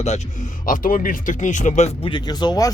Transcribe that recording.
Передач. Автомобіль технічно без будь-яких зауважень.